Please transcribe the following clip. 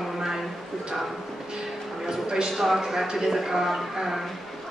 Tanulmány utam, ami azóta is tart, mert hogy ezek a